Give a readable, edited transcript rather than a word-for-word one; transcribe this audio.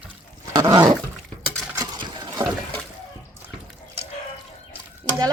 இந்த.